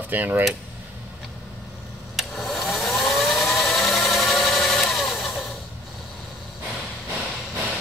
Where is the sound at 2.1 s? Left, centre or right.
Centre.